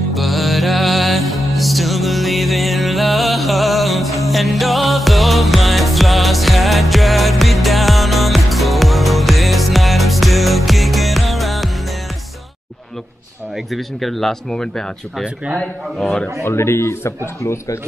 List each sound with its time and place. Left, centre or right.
0.1 s music: centre
13.7 s speech: centre
16.0 s speech: centre
16.4 s speech: left